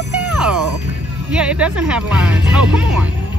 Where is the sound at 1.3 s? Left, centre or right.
Centre.